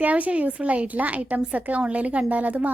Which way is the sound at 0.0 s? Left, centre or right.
Right.